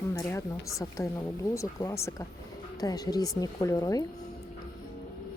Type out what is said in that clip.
Нарядну сатинову блузу, класика, теж різні кольори.